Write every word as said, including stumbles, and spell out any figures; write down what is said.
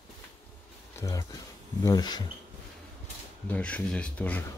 Так, дальше. Дальше здесь тоже.